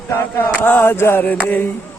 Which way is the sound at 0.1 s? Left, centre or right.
Left.